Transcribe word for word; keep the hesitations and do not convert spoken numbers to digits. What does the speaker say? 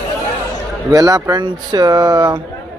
ಇವೆಲ್ಲ ಫ್ರೆಂಡ್ಸ್.